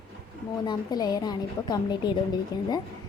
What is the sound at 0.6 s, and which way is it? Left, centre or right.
A woman's voice, centre.